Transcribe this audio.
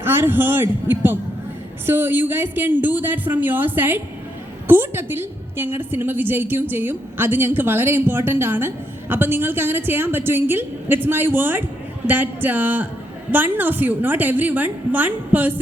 Are heard ഇപ്പം. So you guys can do that from your side. കൂട്ടത്തിൽ ഞങ്ങളുടെ cinema വിജയിക്കുകയും ചെയ്യും. അത് ഞങ്ങൾക്ക് വളരെ ഇമ്പോർട്ടന്റ് ആണ്. അപ്പം നിങ്ങൾക്ക് അങ്ങനെ ചെയ്യാൻ പറ്റുമെങ്കിൽ, it's my word that one of you, not everyone, one person.